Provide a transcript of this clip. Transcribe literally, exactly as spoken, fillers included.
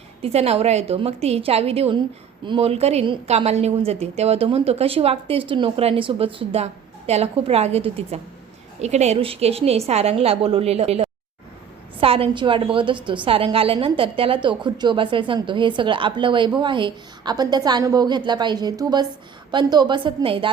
तिचा नवरा येतो. मग ती चावी देऊन मोलकरीण कामाला निघून जाते. तेव्हा तो म्हणतो, कशी वागतेस तू नोकरांनीसोबत सुद्धा. त्याला खूप राग येतो तिचा. इकडे ऋषिकेशने सारंगला बोलवलेलं. सारंगची वाट बघत असतो. सारंग आल्यानंतर त्याला तो खुर्चीवर बसायला सांगतो. हे सगळं आपलं वैभव आहे, आपण त्याचा अनुभव घेतला पाहिजे, तू बस. पण तो बसत नाही.